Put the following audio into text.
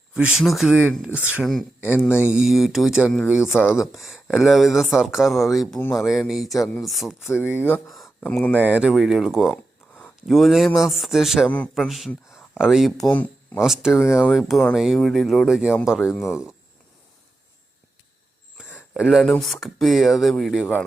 Vishnu creation എന്ന ഈ YouTube ചാനലിലേക്ക് സ്വാഗതം. എല്ലാവിധ സർക്കാർ അറിയിപ്പും അറിയാൻ ഈ ചാനൽ സബ്സ്ക്രൈബ് ചെയ്യുക. നമുക്ക് നേരെ വീഡിയോയിലേക്ക് പോകാം. ജൂലൈ മാസത്തെ ക്ഷേമ പെൻഷൻ അറിയിപ്പും മസ്റ്ററിംഗ് അറിയിപ്പുമാണ് ഈ വീഡിയോയിലൂടെ ഞാൻ പറയുന്നത്. എല്ലാവരും സ്കിപ്പ് ചെയ്യാതെ വീഡിയോ കാണുക.